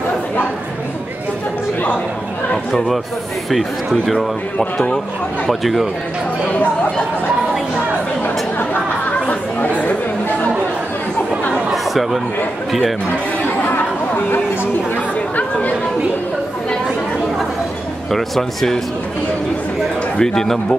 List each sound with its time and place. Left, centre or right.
3.4 s speech: centre
5.5 s speech: centre
9.2 s chatter: left
11.7 s chatter: centre
13.7 s chatter: left
18.1 s speech: centre
20.2 s a man's voice: centre